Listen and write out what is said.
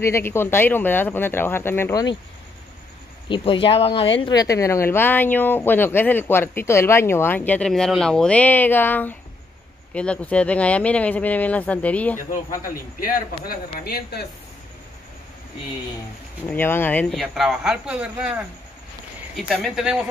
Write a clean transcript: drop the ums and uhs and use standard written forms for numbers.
Viene aquí con Tyron, ¿verdad? Se pone a trabajar también Ronnie. Y pues ya van adentro, ya terminaron el baño. Bueno, que es el cuartito del baño, ¿va? Ya terminaron la bodega, que es la que ustedes ven allá. Miren, ahí se viene bien la estantería. Ya solo falta limpiar, pasar las herramientas y ya van adentro. Y a trabajar, pues, ¿verdad? Y también tenemos